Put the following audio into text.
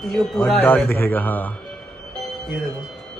ये पूरा डार्क दिखेगा। हाँ ये देखो।